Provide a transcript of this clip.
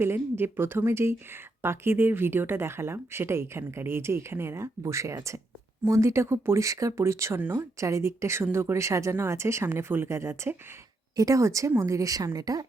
পেলেন যে প্রথমে যেই পাখিদের ভিডিওটা দেখালাম সেটা এখানকার, এই যে এখানে এরা বসে আছে। মন্দিরটা খুব পরিষ্কার পরিচ্ছন্ন, চারিদিকটা সুন্দর করে সাজানো আছে, সামনে ফুল গাছ আছে। এটা হচ্ছে মন্দিরের সামনেটা।